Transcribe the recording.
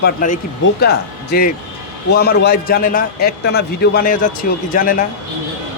Partner, এ কি বোকা যে ও আমার ওয়াইফ জানে না? একটানা ভিডিও বানিয়ে যাচ্ছি, ও কি জানে না?